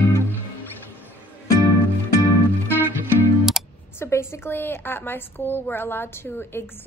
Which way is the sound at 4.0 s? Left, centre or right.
Left.